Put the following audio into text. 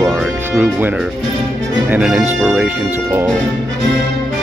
Are a true winner and an inspiration to all.